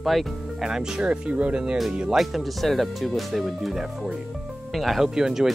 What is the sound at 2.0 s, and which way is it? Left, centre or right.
Speech, centre.